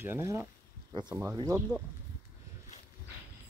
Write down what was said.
Nera, questa me la ricordo.